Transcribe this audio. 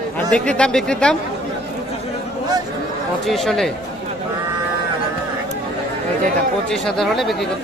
আর বিক্রির দাম, বিক্রির দাম 25 হলে, এই যে এটা 25,000 হলে বিক্রি করতে।